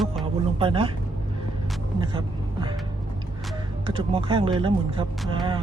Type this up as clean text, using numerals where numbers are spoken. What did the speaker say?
ขวาวนลงไปนะครับ กระจกมองข้างเลยแล้วหมุนครับ